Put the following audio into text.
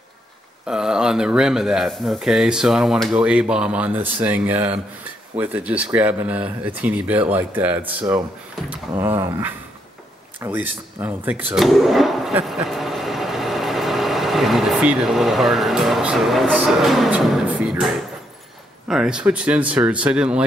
On the rim of that, okay? So I don't want to go A-bomb on this thing with it just grabbing a teeny bit like that. So, at least I don't think so. I need to feed it a little harder though, so let's tune the feed rate. All right, I switched inserts. I didn't like